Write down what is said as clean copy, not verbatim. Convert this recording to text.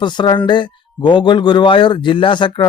President Gokul Guruvayur, ജില്ലാ.